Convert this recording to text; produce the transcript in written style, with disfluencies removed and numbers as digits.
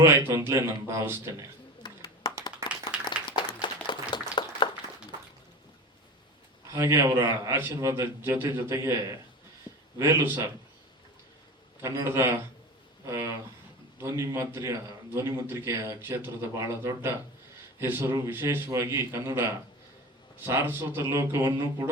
ಆಯಿತು ಅಂತಲೇ ನಾನು ಭಾವಿಸ್ತೇನೆ. ಹಾಗೆ ಅವರ ಆಶೀರ್ವಾದ ಜೊತೆ ಜೊತೆಗೆ ವೇಲು ಸರ್, ಕನ್ನಡದ ಧ್ವನಿ ಮುದ್ರಿಕೆಯ ಕ್ಷೇತ್ರದ ಬಹಳ ದೊಡ್ಡ ಹೆಸರು. ವಿಶೇಷವಾಗಿ ಕನ್ನಡ ಸಾರಸ್ವತ ಲೋಕವನ್ನು ಕೂಡ.